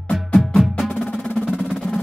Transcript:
(no speech)